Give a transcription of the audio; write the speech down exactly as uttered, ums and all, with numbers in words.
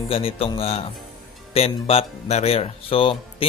Ganitong uh, ten baht na rare. So,